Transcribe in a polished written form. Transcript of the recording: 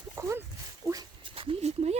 ทุกคน อุ้ยมีอีกไหม